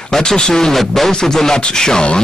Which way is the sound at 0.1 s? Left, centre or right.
Centre.